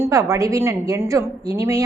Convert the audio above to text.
இன்ப வடிவினன் என்றும் இனிமையான.